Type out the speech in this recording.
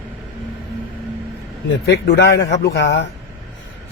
Netflix ดูได้นะครับลูกค้า